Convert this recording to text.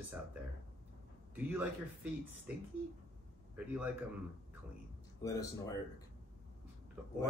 Out there. Do you like your feet stinky or do you like them clean? Let us know, Eric. Or